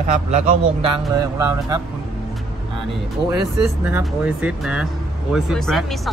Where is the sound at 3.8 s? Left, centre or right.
Centre.